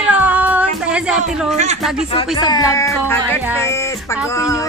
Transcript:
Rose! Ayan si Ate Rose. Lagi suki sa vlog ko. Ayan. Face, Happy New